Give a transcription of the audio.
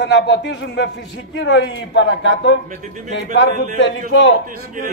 Να ποτίζουν με φυσική ροή παρακάτω και υπάρχουν τελικό.